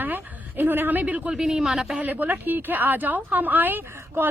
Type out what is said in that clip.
है। इन्होंने हमें बिल्कुल भी नहीं माना। पहले बोला ठीक है आ जाओ, हम आए।